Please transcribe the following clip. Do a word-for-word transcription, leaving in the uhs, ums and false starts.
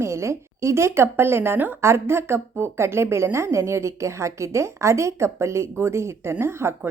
ಮೇಲೆ ಇದೇ ಕಪ್ಪಲ್ಲೇ ನಾನು ಅರ್ಧ ಕಪ್ಪು ಕಡಲೆಬೇಳೆನ ನೆನೆಯೋದಕ್ಕೆ ಹಾಕಿದ್ದೆ. ಅದೇ ಕಪ್ಪಲ್ಲಿ ಗೋಧಿ ಹಿಟ್ಟನ್ನು ಹಾಕ್ಕೊಳ್ಳಿ.